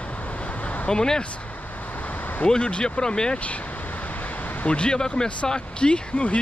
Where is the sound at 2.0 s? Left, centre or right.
Left.